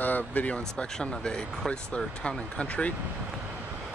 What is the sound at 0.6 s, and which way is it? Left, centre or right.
Speech, centre.